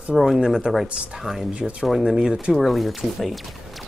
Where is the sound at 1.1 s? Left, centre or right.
Centre.